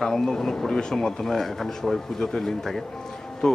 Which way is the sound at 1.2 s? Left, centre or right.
Centre.